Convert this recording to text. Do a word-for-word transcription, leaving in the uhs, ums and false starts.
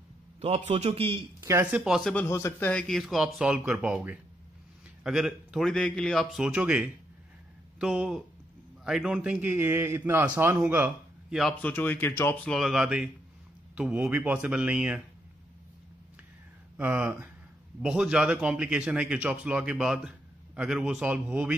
तो आप सोचो कि कैसे पॉसिबल हो सकता है कि इसको आप सॉल्व कर पाओगे। अगर थोड़ी देर के लिए आप सोचोगे तो I don't think कि ये इतना आसान होगा कि आप सोचोगे कि किरचॉफ्स लॉ लगा दें, तो वो भी पॉसिबल नहीं है। आ, बहुत ज़्यादा कॉम्प्लिकेशन है किरचॉफ्स लॉ के बाद, अगर वो सॉल्व हो भी।